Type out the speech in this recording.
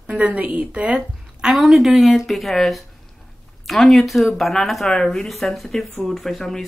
And then they eat it. I'm only doing it because on YouTube, bananas are a really sensitive food for some reason.